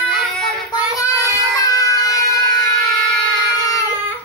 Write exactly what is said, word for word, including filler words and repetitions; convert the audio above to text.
Bye.